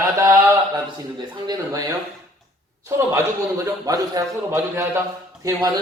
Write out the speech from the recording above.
대하다 라는 뜻이 있는데 상대는 뭐예요? 서로 마주보는 거죠. 마주 대하, 서로 마주 대하다. 대화는.